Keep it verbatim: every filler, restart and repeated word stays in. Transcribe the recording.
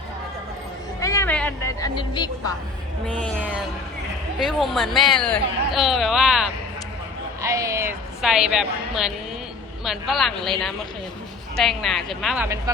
ไอ้ยังไงอันอันอันนี้วิกป่ะ แม่ พี่ผมเหมือนแม่เลย เออแบบว่า ไอใส่แบบเหมือนเหมือนฝรั่งเลยนะเมื่อคืน แต่งหน้าขึ้นมาว่าเป็นฝ